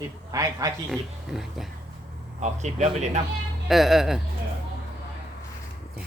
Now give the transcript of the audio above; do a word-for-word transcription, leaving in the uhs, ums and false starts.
หาหาขี้คลิป อ่าจ้ะ ออกคลิปแล้วไปเล่นน้ำ เออเออเออ เออ